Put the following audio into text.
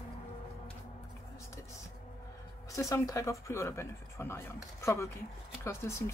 What is this? Was this some type of pre-order benefit for Nayeon? Probably, because this seems